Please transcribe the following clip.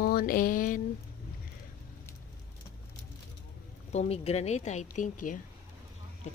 And pomegranate, I think, yeah.